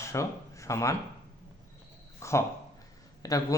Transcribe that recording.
500 সমান খ। এটা গুণ।